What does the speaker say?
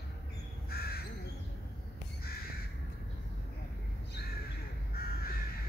(no speech)